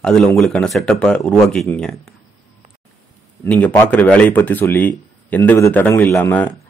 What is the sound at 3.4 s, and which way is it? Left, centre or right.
A man's voice, centre.